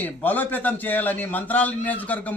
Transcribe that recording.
బలోపేతం చేయాలని మంత్రాలయ నియోజకవర్గం.